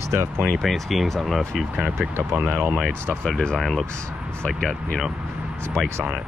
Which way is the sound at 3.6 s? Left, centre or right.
Centre.